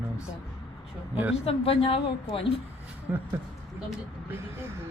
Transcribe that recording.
Да. Чо? Бо мені там воняло конь. Там для дітей було.